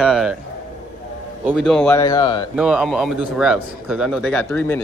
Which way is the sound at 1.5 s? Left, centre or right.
Centre.